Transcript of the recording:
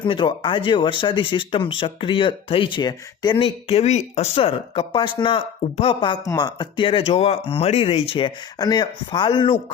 મિત્રો, આ જે વરસાદી સિસ્ટમ સક્રિય થઈ છે તેની કેવી અસર કપાસના ઊભા પાકમાં અત્યારે જોવા મળી રહી છે અને ફાલનું